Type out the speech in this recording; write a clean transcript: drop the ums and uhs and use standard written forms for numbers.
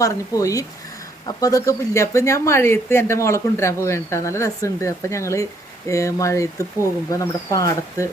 പറഞ്ഞ് പോയി. അപ്പോൾ അതൊക്കെ ഇല്ല. അപ്പം ഞാൻ മഴയത്ത് എന്റെ മോളെ കൊണ്ടുവരാൻ പോവേണ്ട, നല്ല രസമുണ്ട്. അപ്പം ഞങ്ങൾ മഴയത്ത് പോകുമ്പോൾ നമ്മുടെ പാടത്ത്